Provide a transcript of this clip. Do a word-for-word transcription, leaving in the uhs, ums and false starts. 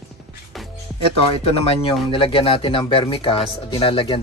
Ito, ito naman yung nilagyan natin ng vermicast at nilalagyan.